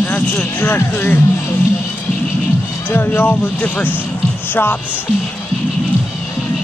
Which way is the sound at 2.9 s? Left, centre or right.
Left.